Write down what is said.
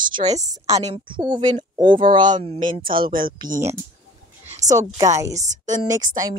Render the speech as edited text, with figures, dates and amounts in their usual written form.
Stress and improving overall mental well-being. So guys, the next time